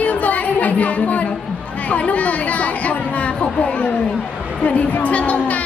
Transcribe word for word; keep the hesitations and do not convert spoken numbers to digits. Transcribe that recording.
ยืมตัวอีกสองคน ขอหนุ่มๆอีกสองคนมาครบวงเลย สวัสดีค่ะ เชิญตรงกลาง